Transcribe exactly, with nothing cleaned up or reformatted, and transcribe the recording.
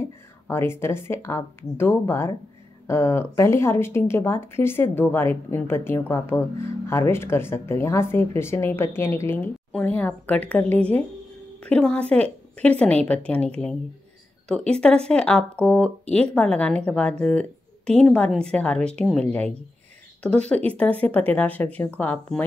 और इस तरह से आप दो बार पहली हार्वेस्टिंग के बाद फिर से दो बार इन पत्तियों को आप हार्वेस्ट कर सकते हो। यहाँ से फिर से नई पत्तियाँ निकलेंगी, उन्हें आप कट कर लीजिए, फिर वहाँ से फिर से नई पत्तियाँ निकलेंगी। तो इस तरह से आपको एक बार लगाने के बाद तीन बार इनसे हार्वेस्टिंग मिल जाएगी। तो दोस्तों इस तरह से पत्तेदार सब्जियों को आप मई।